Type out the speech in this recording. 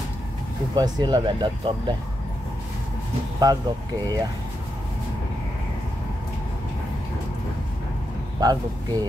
Nyt voi sillä mennä tonne Bangkokiin ja Bangkokiin.